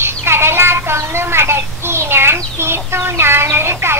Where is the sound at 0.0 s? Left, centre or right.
Right.